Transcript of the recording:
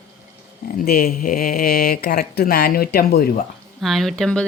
എന്തേ കറക്റ്റ് 450 രൂപ. 450.